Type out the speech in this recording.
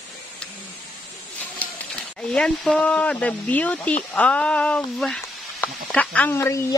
Ayan po, the beauty of Kaangriya.